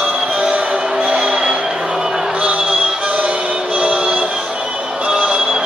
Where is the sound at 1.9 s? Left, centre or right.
Centre.